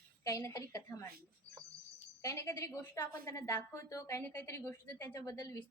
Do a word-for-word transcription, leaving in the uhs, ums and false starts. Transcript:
काही ना तरी कथा मांडतो, काही ना काहीतरी गोष्ट आपण त्यांना दाखवतो, काही ना काहीतरी गोष्ट त्याच्याबद्दल.